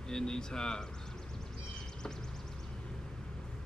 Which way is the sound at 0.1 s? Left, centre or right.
Centre.